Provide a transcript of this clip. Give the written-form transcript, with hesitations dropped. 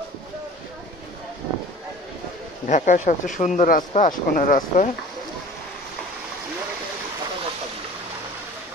ঢাকার সবচেয়ে সুন্দর রাস্তা আশকোনার রাস্তা।